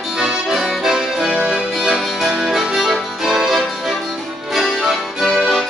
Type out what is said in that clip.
(no speech)